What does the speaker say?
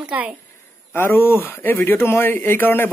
আৰু এই ভিডিঅ'টো মই এই কাৰণে।